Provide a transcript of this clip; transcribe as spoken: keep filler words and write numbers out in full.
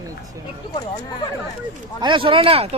একটু করে, অল্প করে। আচ্ছা শোনো না।